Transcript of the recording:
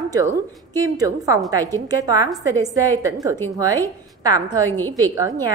Trưởng kiêm trưởng phòng tài chính kế toán CDC tỉnh Thừa Thiên Huế, tạm thời nghỉ việc ở nhà.